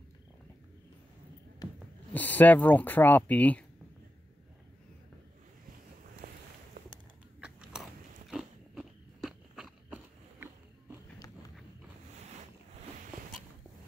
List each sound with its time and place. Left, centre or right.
2.1 s speech: centre
6.2 s boat: right
7.3 s biting: centre